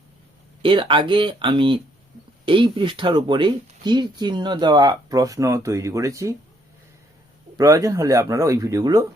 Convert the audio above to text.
এর আগে আমি এই পৃষ্ঠার উপরে তীর চিহ্ন দেওয়া প্রশ্ন তৈরি করেছি, প্রয়োজন হলে আপনারা ওই ভিডিওগুলো।